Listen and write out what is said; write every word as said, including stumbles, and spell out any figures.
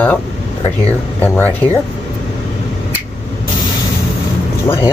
Out right here and right here. Is my hand?